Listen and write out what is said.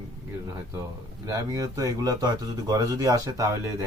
এর হয়তো গ্রামীণ তো এগুলা তো হয়তো যদি ঘরে যদি আসে তাহলে।